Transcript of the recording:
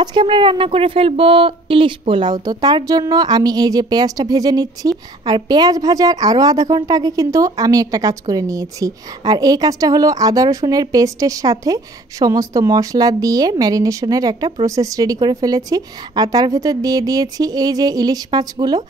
আজকে আমরা রান্না করে ফেলবো ইলিশ পোলাও। তো তার জন্য আমি এই যে পেঁয়াজটা ভেজে নিচ্ছি, আর পেঁয়াজ ভাজার আরও আধা ঘন্টা আগে কিন্তু আমি একটা কাজ করে নিয়েছি। আর এই কাজটা হলো আদা রসুনের পেস্টের সাথে সমস্ত মশলা দিয়ে ম্যারিনেশনের একটা প্রসেস রেডি করে ফেলেছি। আর তার ভেতর দিয়ে দিয়েছি এই যে ইলিশ মাছগুলো।